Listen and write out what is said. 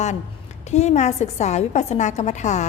น ที่มาศึกษาวิปัสสนากรรมฐา